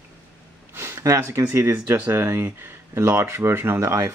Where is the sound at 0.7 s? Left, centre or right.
Right.